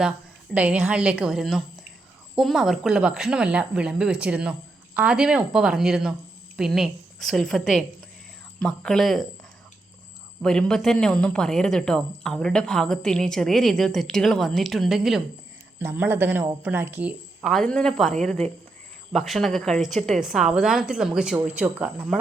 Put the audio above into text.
Dining ഹാളിലേക്ക് വരുന്നു. ഉമ്മ അവർക്കുള്ള ഭക്ഷണമെല്ലാം വിളമ്പി വെച്ചിരുന്നു. ആദ്യമേ ഉപ്പ പറഞ്ഞിരുന്നു, പിന്നെ സുൽഫത്തെ, മക്കൾ വരുമ്പോൾ തന്നെ ഒന്നും പറയരുത് കേട്ടോ. അവരുടെ ഭാഗത്ത് ഇനി ചെറിയ രീതിയിൽ തെറ്റുകൾ വന്നിട്ടുണ്ടെങ്കിലും നമ്മളതങ്ങനെ ഓപ്പണാക്കി ആദ്യം തന്നെ പറയരുത്. ഭക്ഷണമൊക്കെ കഴിച്ചിട്ട് സാവധാനത്തിൽ നമുക്ക് ചോദിച്ചു നോക്കാം. നമ്മൾ.